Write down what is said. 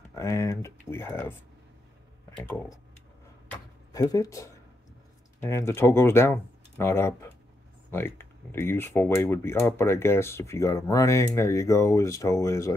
And we have ankle pivot, and the toe goes down, not up. Like, the useful way would be up, but I guess if you got him running, there you go. His toe is